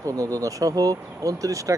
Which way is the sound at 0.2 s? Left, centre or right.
Right.